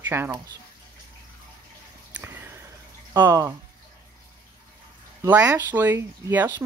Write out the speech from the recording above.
channels. Lastly, yes,